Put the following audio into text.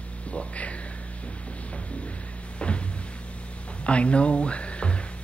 Look, I know.